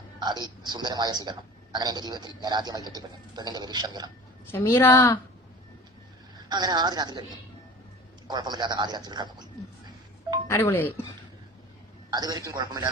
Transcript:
അതിസുന്ദരമായ സ്വീകരണം. അങ്ങനെ എന്റെ ജീവിതത്തിൽ ഞാൻ ആദ്യമായി കെട്ടിപ്പെണ്ണ്, പെണ്ണിന്റെ പേര് ഷമീറ. ഷമീറ. അങ്ങനെ ആദ്യ രാത്രി കഴിഞ്ഞു. കുഴപ്പമില്ലാതെ ആദ്യ രാത്രി കടന്നുപോയി. അടിപൊളിയായി. അതുവരെയ്ക്കും കുഴപ്പമില്ലാതെ.